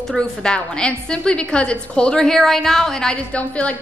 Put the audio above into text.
Through for that one. And simply because it's colder here right now and I just don't feel like